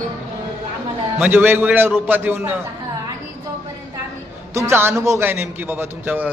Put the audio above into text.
आम्हाला म्हणजे वेगवेगळ्या रूपात येऊन. हा, आणि जोपर्यंत आम्ही तुमचा अनुभव काय नेमकी बाबा तुमच्या?